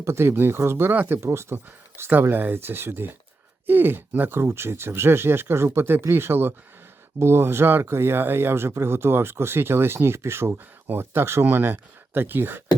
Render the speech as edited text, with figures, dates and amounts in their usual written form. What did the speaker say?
Потрібно їх розбирати, просто вставляється сюди і накручується. Вже ж, я ж кажу, потеплішало, було жарко, я вже приготував скосити, але сніг пішов. От, так що в мене таких.